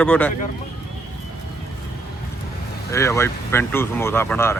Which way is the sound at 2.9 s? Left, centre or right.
Centre.